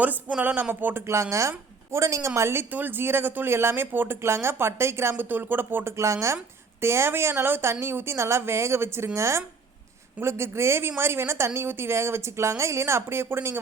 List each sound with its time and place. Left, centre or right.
0.0 s speech: right
1.0 s a woman's voice: right
6.0 s a woman's voice: right